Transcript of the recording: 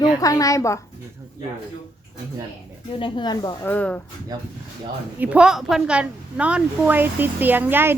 อยู่ข้างในบ่ อยู่ในเฮือนแม่ อยู่ในเฮือนบ่ เออ เดี๋ยว อีโพะเพิ่นก็นอนป่วยติดเตียง ยาย